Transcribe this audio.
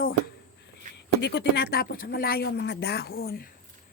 Hindi ko tinatapon sa malayo ang mga dahon.